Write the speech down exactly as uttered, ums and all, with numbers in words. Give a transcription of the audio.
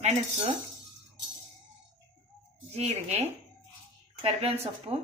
ಮೆಣಸು, ಜೀರಿಗೆ, ಕರ್ಬೇವಿನ ಸೊಪ್ಪು.